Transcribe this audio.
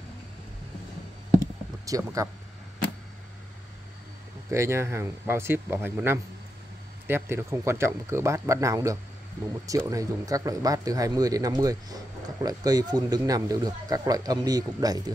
1 triệu một cặp. Ok nha, hàng bao ship bảo hành 1 năm. Tép thì nó không quan trọng, cỡ bát, bát nào cũng được. Mà 1 triệu này dùng các loại bát từ 20 đến 50, các loại cây phun đứng nằm đều được, các loại âm đi cũng đẩy từ.